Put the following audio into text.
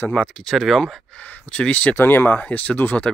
Matki czerwią. Oczywiście to nie ma jeszcze dużo tego.